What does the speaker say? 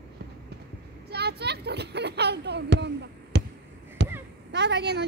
A co jak to Ronaldo ogląda? Dobra, nie no.